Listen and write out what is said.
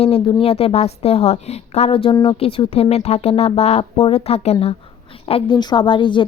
মেনে দুনিয়াতে বাঁচতে হয়। কারোর জন্য কিছু থেমে থাকে না বা পড়ে থাকে না, একদিন সবারই যেতে।